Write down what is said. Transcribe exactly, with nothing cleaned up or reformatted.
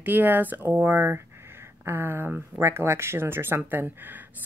Ideas or um, recollections or something.